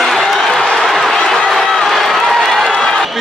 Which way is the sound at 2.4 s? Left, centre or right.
Centre.